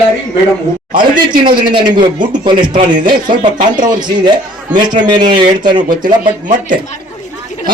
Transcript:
Madam, ಹಳದಿ ತಿನ್ನೋದ್ರಿಂದ ನಿಮಗೆ ಗುಡ್ ಕೊಲೆಸ್ಟ್ರಾಲ್ ಇದೆ. ಸ್ವಲ್ಪ ಕಾಂಟ್ರವರ್ಸಿ ಇದೆ, ಮೇಸ್ಟ್ರ ಮೇಲೆ ಹೇಳ್ತಾನೋ ಗೊತ್ತಿಲ್ಲ, ಬಟ್ ಮೊಟ್ಟೆ.